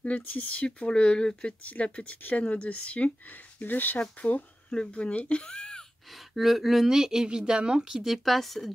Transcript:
Le tissu pour la petite laine au-dessus, le chapeau, le bonnet, le nez évidemment qui dépasse.